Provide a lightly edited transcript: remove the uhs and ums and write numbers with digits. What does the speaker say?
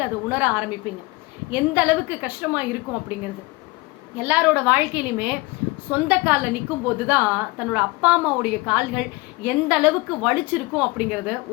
அதை உணர ஆரம்பிப்பீங்க, எந்த அளவுக்கு கஷ்டமா இருக்கும் அப்படிங்கிறது. எல்லாரோட வாழ்க்கையிலுமே சொந்த காலில் நிற்கும் போது தான் தன்னோட அப்பா அம்மாவுடைய கால்கள் எந்த அளவுக்கு வலிச்சிருக்கும் அப்படிங்கிறது.